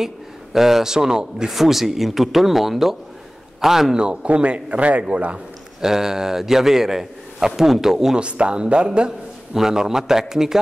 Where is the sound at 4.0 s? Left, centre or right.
Right.